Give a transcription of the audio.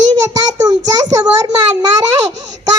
व्यथा तुमच्या समोर मांडणार आहे.